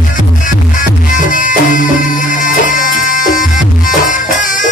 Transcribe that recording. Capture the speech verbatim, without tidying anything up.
(no speech)